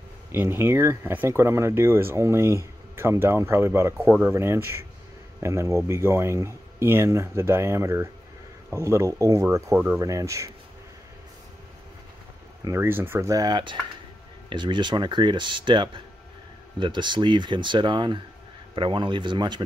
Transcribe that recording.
In here, I think what I'm going to do is only come down probably about 1/4 of an inch, and then we'll be going in the diameter a little over 1/4 of an inch. And the reason for that is we just want to create a step that the sleeve can sit on, but I want to leave as much